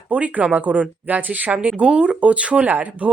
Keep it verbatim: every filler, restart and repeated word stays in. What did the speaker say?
পরিক্রমা করুন। গাছের সামনে গুড় ও ছোলার ভোগ।